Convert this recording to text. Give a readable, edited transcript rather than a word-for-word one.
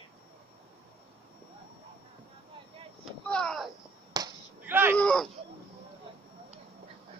Играй!